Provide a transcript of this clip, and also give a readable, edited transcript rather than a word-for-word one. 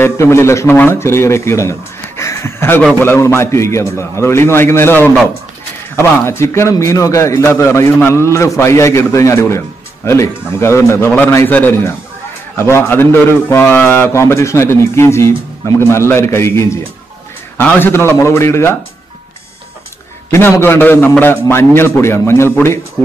ഏറ്റവും വലിയ ലക്ഷണമാണ് ചെറിയ ചെറിയ കീടങ്ങൾ. അത് കുഴപ്പമില്ല, അത് നമ്മൾ മാറ്റി വയ്ക്കുക എന്നുള്ളതാണ്. അത് വെളിയിൽ നിന്ന് വാങ്ങിക്കുന്നതിലും അതുണ്ടാവും. അപ്പോൾ ആ ചിക്കനും മീനും ഒക്കെ ഇല്ലാത്ത കാരണം ഇത് നല്ലൊരു ഫ്രൈ ആക്കി എടുത്തു കഴിഞ്ഞാൽ അടിപൊളിയാണ്, അതല്ലേ? നമുക്കതുകൊണ്ട് ഇത് വളരെ നൈസായിട്ട് അരിഞ്ഞതാണ്. അപ്പോൾ അതിന്റെ ഒരു കോമ്പറ്റീഷനായിട്ട് നിൽക്കുകയും ചെയ്യും, നമുക്ക് നല്ലതായിട്ട് കഴിക്കുകയും ചെയ്യാം. ആവശ്യത്തിനുള്ള മുളക് പൊടി ഇടുക. പിന്നെ നമുക്ക് വേണ്ടത് നമ്മുടെ മഞ്ഞൾപ്പൊടിയാണ്. മഞ്ഞൾപ്പൊടി.